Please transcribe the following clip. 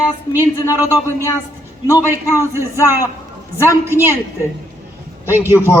Międzynarodowy Miast Nowej Hanzy za zamknięty. Thank you for.